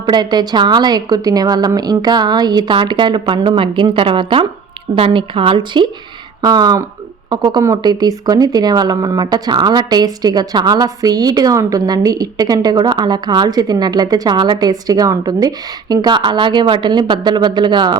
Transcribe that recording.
అప్పుడైతే చాలా ఎక్కువ తినేవాళ్ళం. ఇంకా ఈ తాటికాయలు పండు మగ్గిన తర్వాత దాన్ని కాల్చి ఒక్కొక్క ముట్టి తీసుకొని తినేవాళ్ళం అనమాట. చాలా టేస్టీగా చాలా స్వీట్గా ఉంటుందండి. ఇట్టుకంటే కూడా అలా కాల్చి తిన్నట్లయితే చాలా టేస్టీగా ఉంటుంది. ఇంకా అలాగే వాటిల్ని బద్దలు బద్దలుగా.